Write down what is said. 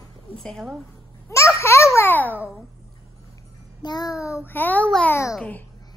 Say hello. No hello. No hello. Okay.